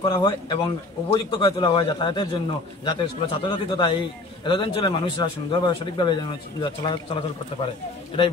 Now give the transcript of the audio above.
করা হয় এবং উপযুক্ত করে তোলা হয় যাতায়াতের জন্য, যাতে স্কুলের ছাত্রছাত্রী তথা এই অঞ্চলের মানুষরা সুন্দরভাবে সঠিকভাবে যেন চলাচল করতে পারে, এটাই।